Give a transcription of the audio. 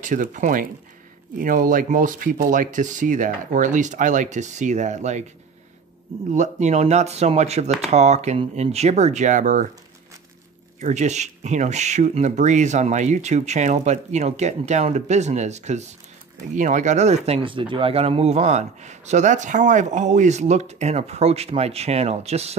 To the point. You know, like most people like to see that, or at least I like to see that. Like, you know, not so much of the talk and jibber jabber or just, you know, shooting the breeze on my YouTube channel, but, you know, getting down to business because, you know, I got other things to do. I got to move on. So that's how I've always looked and approached my channel, just